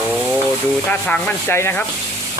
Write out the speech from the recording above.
ดูท่าทางมั่นใจนะครับ